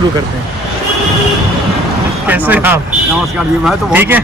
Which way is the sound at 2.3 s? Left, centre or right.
Centre.